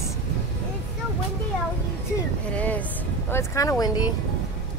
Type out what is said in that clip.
It's so windy out here too. It is. Oh, it's kind of windy.